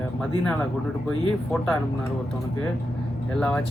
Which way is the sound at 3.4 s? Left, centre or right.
Centre.